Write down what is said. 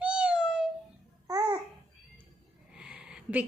Big.